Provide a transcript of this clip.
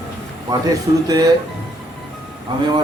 পাঠের শুরুতে আমি আমার